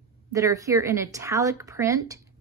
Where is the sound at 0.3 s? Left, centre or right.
Centre.